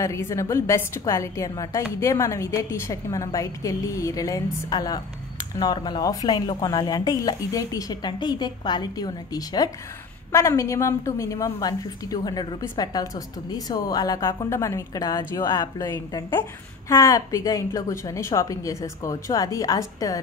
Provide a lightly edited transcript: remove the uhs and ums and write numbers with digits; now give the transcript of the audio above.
Reasonable, best quality అనమాట. ఇదే tea షర్ట్ని మనం బయటికి వెళ్ళి రిలయన్స్ అలా నార్మల్ ఆఫ్లైన్లో కొనాలి అంటే ఇలా ఇదే టీ షర్ట్ అంటే ఇదే క్వాలిటీ ఉన్న టీ షర్ట్ మనం minimum to minimum 150-200 rupees పెట్టాల్సి వస్తుంది. సో అలా కాకుండా మనం ఇక్కడ అజియో యాప్లో ఏంటంటే హ్యాపీగా ఇంట్లో కూర్చొని షాపింగ్ చేసేసుకోవచ్చు. అది అట్.